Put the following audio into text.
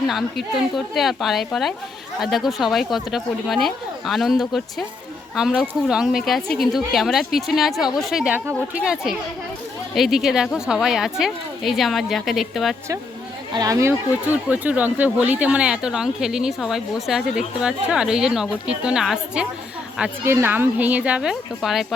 নাম কীর্তন করতে আর পাড়ায় পাড়ায়। আর দেখো সবাই কতটা পরিমাণে আনন্দ করছে। আমরাও খুব রং মেখে আছি, কিন্তু ক্যামেরার পিছনে আছে, অবশ্যই দেখাবো, ঠিক আছে। এইদিকে দেখো সবাই আছে, এই যে আমার যাকে দেখতে পাচ্ছ। আর আমিও প্রচুর প্রচুর রং খেলে, হোলিতে মানে এত রং খেলিনি, সবাই বসে আছে দেখতে পাচ্ছ। আর ওই যে নগর কীর্তনে আসছে, আজকে নাম ভেঙে যাবে তো পাড়ায়।